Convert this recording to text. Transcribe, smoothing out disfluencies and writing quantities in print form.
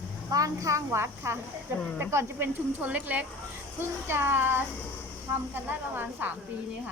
บ้านข้างวัดค่ะแต่ก่อนจะเป็นชุมชนเล็กๆ เพิ่งจะ ทำกันได้ประมาณ 3 ปีนี้ค่ะ